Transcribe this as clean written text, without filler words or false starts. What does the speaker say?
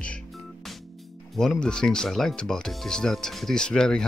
One of the things I liked about it is that it is very